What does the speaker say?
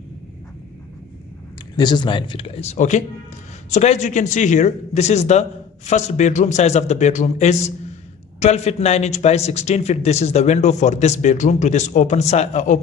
This is 9 feet, guys. Okay, so guys, you can see here, this is the first bedroom. Size of the bedroom is 12 feet 9 inch by 16 feet. This is the window for this bedroom to this open